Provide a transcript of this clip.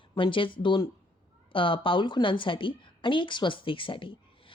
म्हणजेच दोन पाऊलखुणांसाठी आणि एक स्वस्तिकसाठी.